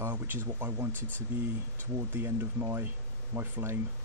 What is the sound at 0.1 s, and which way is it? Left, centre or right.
Speech, right.